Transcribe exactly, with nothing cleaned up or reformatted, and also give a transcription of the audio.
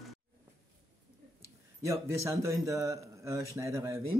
Ja, wir sind da in der äh, Schneiderei Wim.